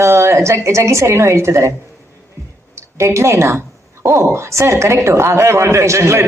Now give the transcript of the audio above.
ಜಗ್ಗಿ ಸರ್ ಏನೋ ಹೇಳ್ತಿದ್ದಾರೆ. ಡೆಡ್ ಲೈನಾ? ಓ sir, correct. Deadline.